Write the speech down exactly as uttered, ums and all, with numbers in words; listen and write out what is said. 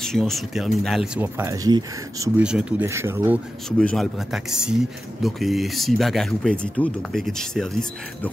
Sou terminal, si vous voyager, sous besoin tout des shuttle, sous besoin de prendre taxi, donc si bagage ou perdu tout, donc baggage service, donc.